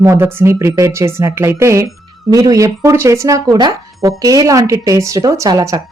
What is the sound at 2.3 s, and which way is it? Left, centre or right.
Speech, right.